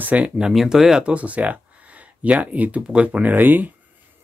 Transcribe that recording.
Almacenamiento de datos, o sea, ya, y tú puedes poner ahí.